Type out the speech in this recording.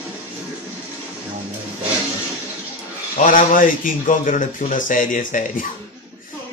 No, non ricordo. Oramai King Kong non è più una serie seria.